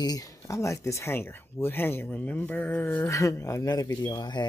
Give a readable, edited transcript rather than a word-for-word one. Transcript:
I like this hanger, wood hanger. Remember another video I had.